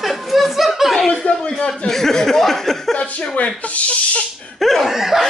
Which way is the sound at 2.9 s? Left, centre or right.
Left.